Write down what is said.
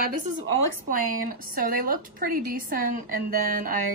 This is, I'll explain. So they looked pretty decent, and then I